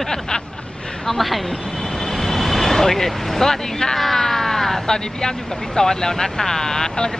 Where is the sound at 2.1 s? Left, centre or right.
Centre.